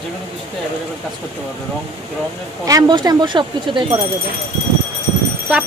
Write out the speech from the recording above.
যে কোনো কিছুতে অ্যাভেলেবেল কাজ করতে পারবে, রঙের এমবস টেমবস সব কিছুতে করা যাবে। তো।